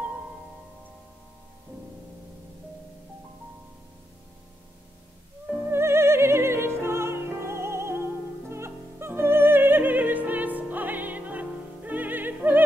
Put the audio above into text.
Welcher Note, ist es einer,